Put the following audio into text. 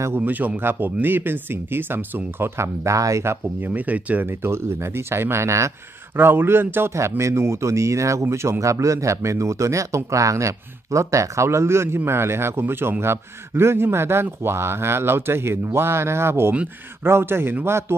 คุณผู้ชมครับผมนี่เป็นสิ่งที่ซัมซุงเขาทำได้ครับผมยังไม่เคยเจอในตัวอื่นนะที่ใช้มานะ เราเลื่อนเจ้าแถบเมนูตัวนี้นะฮะคุณผู้ชมครับเลื่อนแถบเมนูตัวเนี้ยตรงกลางเนี่ยเราแตะเขาแล้วเลื่อนขึ้นมาเลยฮะคุณผู้ชมครับ เลื่อนขึ้นมาด้านขวาฮะเราจะเห็นว่านะครับผมเราจะเห็นว่าตัว